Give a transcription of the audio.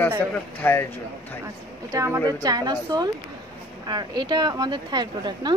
আছে আপনার থাইয়ের জন্য, থাই। আচ্ছা, এটা আমাদের চায়না সোল, আর এটা আমাদের থাইয়ের প্রোডাক্ট না?